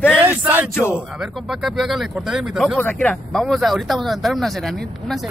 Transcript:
Del Sancho. A ver, compa Capi, hágale cortar la invitación. No, pues aquí, ahorita vamos a aventar una serenata.